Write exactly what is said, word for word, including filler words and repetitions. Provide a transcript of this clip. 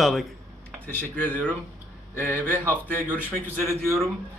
Sağlık. Teşekkür ediyorum. Ee, ve haftaya görüşmek üzere diyorum.